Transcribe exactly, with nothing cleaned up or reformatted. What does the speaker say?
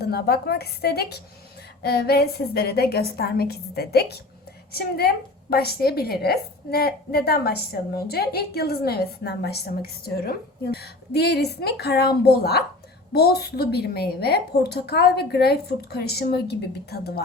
Tadına bakmak istedik ve sizlere de göstermek istedik. Şimdi başlayabiliriz. Ne, neden başlayalım önce? İlk yıldız meyvesinden başlamak istiyorum. Diğer ismi karambola. Bol sulu bir meyve, portakal ve greyfurt karışımı gibi bir tadı var.